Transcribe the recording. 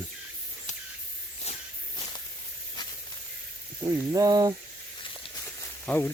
또 있나? 아, 우리.